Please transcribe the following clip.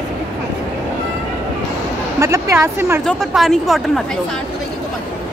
मतलब प्यास से मर जाओ पर पानी की बोतल मत लो। 60 रुपए की तो मत।